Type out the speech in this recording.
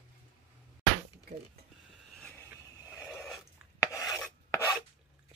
Picadita.